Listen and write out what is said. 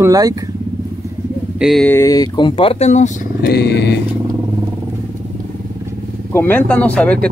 Un like, compártenos, coméntanos a ver qué.